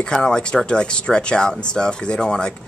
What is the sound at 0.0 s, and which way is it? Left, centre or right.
Speech, centre.